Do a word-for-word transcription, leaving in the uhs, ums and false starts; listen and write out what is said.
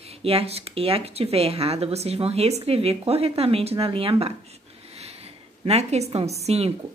E a, e a que tiver errada, vocês vão reescrever corretamente na linha abaixo. Na questão cinco,